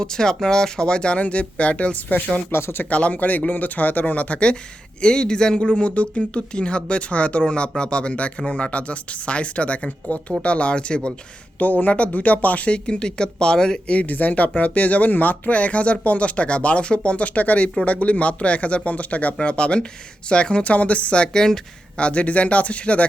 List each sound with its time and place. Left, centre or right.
0.0 s speech: centre
2.5 s speech: left
2.9 s speech: left
11.6 s speech: left; by 13.8 s centre
13.8 s speech: left
14.1 s speech: left
21.3 s speech: centre
21.9 s speech: left